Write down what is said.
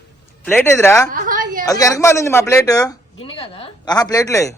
Plate ఎదురా? అది వెనకమాల ఉంది మా ప్లేట్. గిన్నె కదా? ఆహా, ప్లేట్లే.